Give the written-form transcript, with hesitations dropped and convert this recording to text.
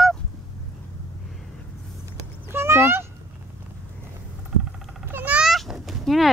Can I? Can I? You're not.